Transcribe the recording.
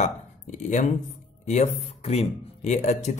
MF cream ये अच्छी।